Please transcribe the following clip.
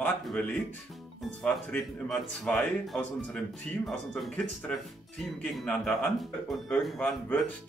Überlegt. Und zwar treten immer zwei aus unserem Team, aus unserem Kids-Treff-Team gegeneinander an. Und irgendwann wird